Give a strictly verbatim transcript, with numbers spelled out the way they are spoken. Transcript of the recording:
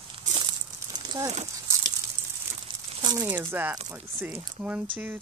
But how many is that? Let's see. One, two,